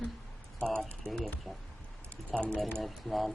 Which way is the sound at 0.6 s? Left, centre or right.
Centre.